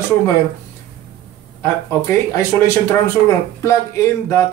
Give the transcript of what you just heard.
Transformer, okay, isolation transformer, plug in the